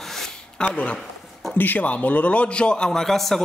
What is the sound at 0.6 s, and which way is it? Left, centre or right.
Speech, centre.